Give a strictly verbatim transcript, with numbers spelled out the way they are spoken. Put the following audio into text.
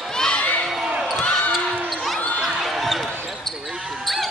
Something started here. Desperation.